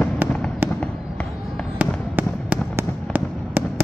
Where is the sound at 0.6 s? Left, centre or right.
Right.